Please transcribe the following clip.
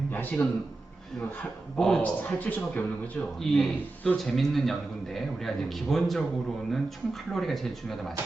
야식은 이거 먹으면 살찔 수밖에 없는 거죠. 이 또 재밌는 연구인데 우리가 이제 기본적으로는 총 칼로리가 제일 중요하다.